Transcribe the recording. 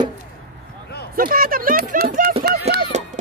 Super, Adam, los, los, los, los, los!